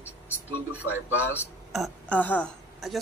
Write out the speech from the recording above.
Spindle fibers. I just.